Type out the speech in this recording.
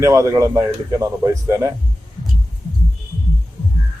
ಧನ್ಯವಾದಗಳನ್ನ ಹೇಳಲಿಕ್ಕೆ ನಾನು ಬಯಸ್ತೇನೆ.